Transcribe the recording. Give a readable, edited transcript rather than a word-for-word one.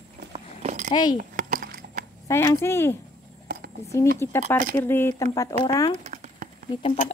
Hey, sayang sini. Di sini kita parkir di tempat orang. Di tempat.